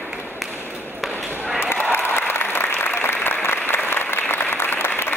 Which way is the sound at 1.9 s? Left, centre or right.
Left.